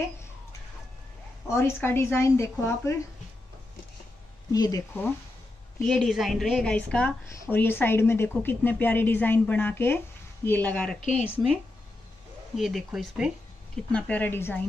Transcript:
और इसका डिज़ाइन देखो आप, ये देखो, ये डिज़ाइन रहेगा इसका। और ये साइड में देखो कितने प्यारे डिज़ाइन बना के ये लगा रखे हैं इसमें। ये देखो इस पे कितना प्यारा डिज़ाइन।